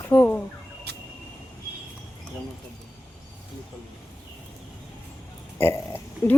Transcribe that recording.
দেখো।